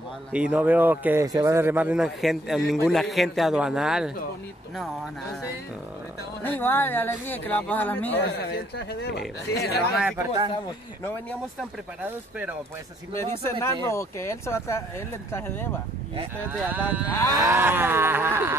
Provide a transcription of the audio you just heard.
Y no veo que se van a arrimar ningún agente aduanal. No, nada. No, igual, ya le dije que la van a bajar las millas. Sí, se van a despertar. No veníamos tan preparados, pero pues así Me dice Nano que él se va a traer, él en traje de Eva y usted es de Adán.